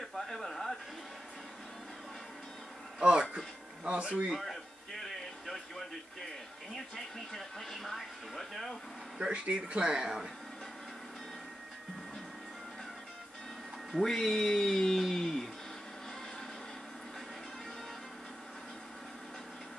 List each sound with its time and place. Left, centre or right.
0.0 s a sound: centre
3.0 s speech: right
4.4 s a sound: centre
7.3 s speech: centre
9.2 s speech: right
14.0 s speech: centre